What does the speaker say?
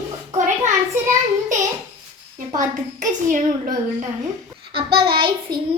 കുറെ കാണിച്ചു തരാനുണ്ട്, ഞാൻ പതുക്കെ ചെയ്യണുള്ളൂ, അതുകൊണ്ടാണ്. അപ്പൊ ഗൈസ്, ഇനി.